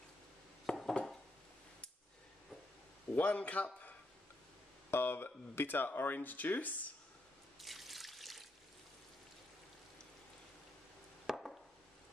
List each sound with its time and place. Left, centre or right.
0.7 s dishes: centre
3.1 s a man's voice: left
4.9 s speech: left
7.6 s water: centre
11.2 s chop: centre